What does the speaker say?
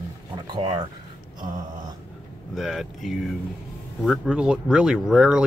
On a car that you really rarely